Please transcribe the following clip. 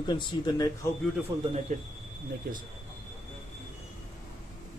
You can see the neck, how beautiful the neck is.